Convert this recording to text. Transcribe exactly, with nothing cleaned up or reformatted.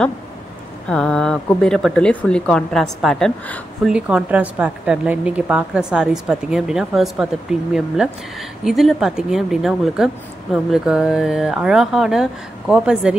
குபேரப்பட்டுலே fully contrast pattern. Fully contrast பேட்டர்னில் இன்றைக்கி பார்க்குற சாரீஸ் பார்த்தீங்க அப்படின்னா, ஃபர்ஸ்ட் பார்த்த ப்ரீமியமில் இதில் பார்த்தீங்க அப்படின்னா உங்களுக்கு உங்களுக்கு அழகான காப்பர் ஜரி.